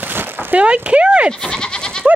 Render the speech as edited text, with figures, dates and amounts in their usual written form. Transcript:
They like carrots. What?